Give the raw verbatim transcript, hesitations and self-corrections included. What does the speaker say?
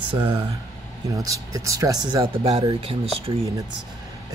uh, you know, it's, it stresses out the battery chemistry, and it's